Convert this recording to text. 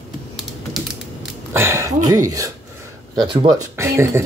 Jeez, got too much.